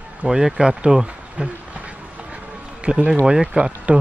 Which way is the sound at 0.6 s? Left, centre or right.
Centre.